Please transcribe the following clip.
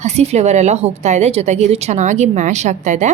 ಹಸಿ ಫ್ಲೇವರ್ ಎಲ್ಲ ಹೋಗ್ತಾ ಇದೆ. ಜೊತೆಗೆ ಇದು ಚೆನ್ನಾಗಿ ಮ್ಯಾಶ್ ಆಗ್ತಾ ಇದೆ.